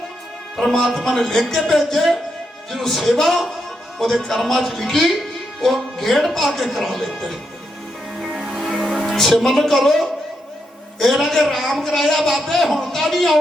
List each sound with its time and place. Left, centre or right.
0.9 s speech: centre
1.1 s speech: centre
8.2 s music: centre
9.1 s speech: centre
11.8 s speech: centre